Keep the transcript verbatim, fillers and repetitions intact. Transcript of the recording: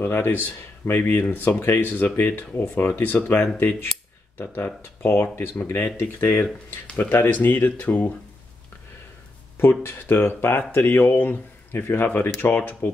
So that is maybe in some cases a bit of a disadvantage that that part is magnetic there, but that is needed to put the battery on. If you have a rechargeable